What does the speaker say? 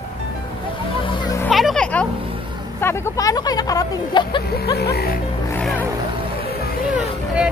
Paano kayo? Oh, sabi ko, paano kayo nakarating dyan? Ayan.